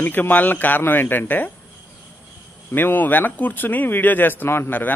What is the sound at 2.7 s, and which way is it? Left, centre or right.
Speech, left.